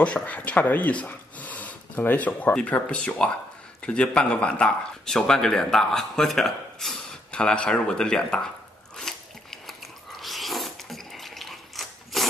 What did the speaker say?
色还差点意思啊，再来一小块，这片不小啊，直接半个碗大，小半个脸大啊！我天，看来还是我的脸大。